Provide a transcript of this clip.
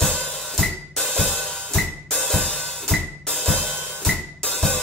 (no speech)